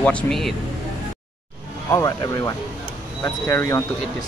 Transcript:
Watch me eat. Alright everyone, let's carry on to eat this.